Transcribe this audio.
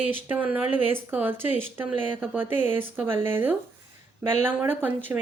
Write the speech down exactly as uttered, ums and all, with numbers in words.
ఇష్టం ఉన్నవాళ్ళు వేసుకోవచ్చు, ఇష్టం లేకపోతే వేసుకోబడలేదు. బెల్లం కూడా కొంచెం.